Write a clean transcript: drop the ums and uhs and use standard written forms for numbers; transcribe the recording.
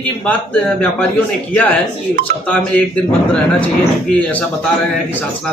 की बात व्यापारियों ने किया है कि सप्ताह में एक दिन बंद रहना चाहिए, क्योंकि ऐसा बता रहे हैं कि शासनादेश।